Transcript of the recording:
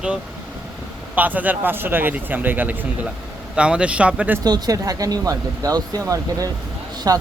5500 টাকা দিচ্ছি আমরা এই কালেকশনগুলো। তো আমাদের শপ অ্যাড্রেসটা হচ্ছে ঢাকা নিউ মার্কেট, গাউসিয়া মার্কেটের 7।